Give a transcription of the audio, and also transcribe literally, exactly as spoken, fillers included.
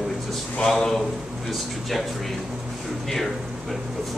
Just follow this trajectory through here, but before.